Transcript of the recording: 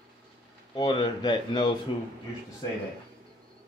Order that knows who used to say that.